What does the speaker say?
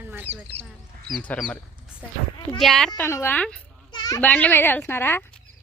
సరే మరి. జాగ్రత్త. నువ్వా బండ్ల మీద వెళ్తున్నారా?